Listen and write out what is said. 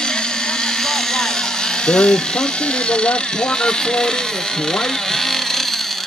There is something in the left corner floating. It's white.